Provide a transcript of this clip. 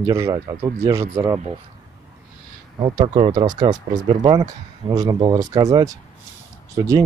Держать, а тут держат за рабов. Вот такой вот рассказ про Сбербанк. Нужно было рассказать, что деньги.